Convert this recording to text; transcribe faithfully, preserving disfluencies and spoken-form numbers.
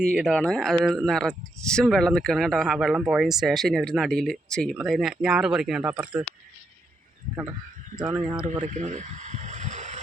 ഇടാണ് അത് നിറച്ചും വെള്ളം നിൽക്കുകയാണ് കേട്ടോ. ആ വെള്ളം പോയതിന് ശേഷം ഇനി അവർ നടിയിൽ ചെയ്യും. അതായത് ഞാറ് പറിക്കുന്നുണ്ട് അപ്പുറത്ത് കണ്ടോ, ഇതാണ് ഞാറ് പറിക്കുന്നത്.